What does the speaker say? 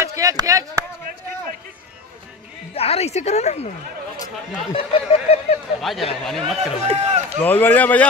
यार ऐसे करो ना। आवाज मत करो। बहुत बढ़िया भैया।